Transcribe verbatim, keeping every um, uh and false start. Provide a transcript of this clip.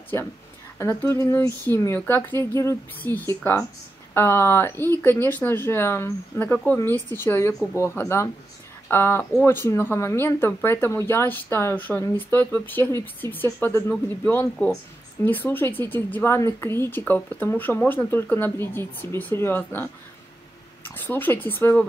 На ту или иную химию, как реагирует психика, и, конечно же, на каком месте человек у Бога, да. Очень много моментов, поэтому я считаю, что не стоит вообще гребсти всех под одну гребенку, не слушайте этих диванных критиков, потому что можно только навредить себе, серьезно. Слушайте своего